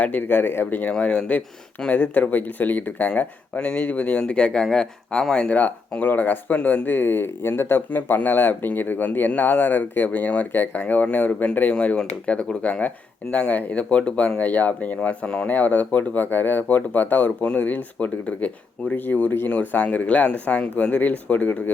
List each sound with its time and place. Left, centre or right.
0.0 s speech: left
0.9 s speech: left
1.9 s speech: left
4.6 s speech: centre
6.0 s speech: left
6.6 s speech: left
6.8 s speech: left
7.9 s speech: left
11.7 s speech: left
13.3 s speech: left
17.4 s speech: left
17.7 s speech: left
19.7 s speech: left